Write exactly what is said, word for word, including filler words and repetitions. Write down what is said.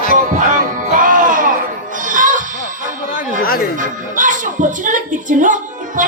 ভয়ঙ্কর। অসভ্য ছেলে লোকদের জন্য।